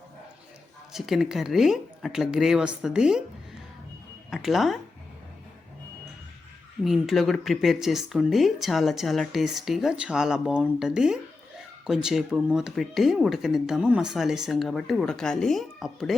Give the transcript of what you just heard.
Chicken curry అట్లా gravy వస్తుంది. అట్లా మీ ఇంట్లో కూడా ప్రిపేర్ చేసుకోండి, చాలా చాలా టేస్టీగా చాలా బాగుంటుంది. కొంచెంసేపు మూత పెట్టి ఉడకనిద్దాము. మసాలా వేసాం కాబట్టి ఉడకాలి అప్పుడే.